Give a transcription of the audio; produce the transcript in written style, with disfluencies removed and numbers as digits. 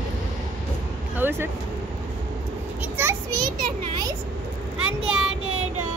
How is it? It's so sweet and nice, and they added.